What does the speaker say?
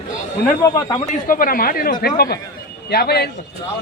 ఉన్నారు బాబా, తమ్ముడు తీసుకోపా, నా మాట విను, పెట్టుకోపా. 55.